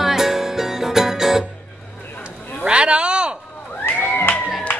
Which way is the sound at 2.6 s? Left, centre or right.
Right.